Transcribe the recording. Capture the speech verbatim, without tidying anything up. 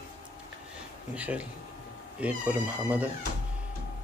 این خیلی این قاری محمده.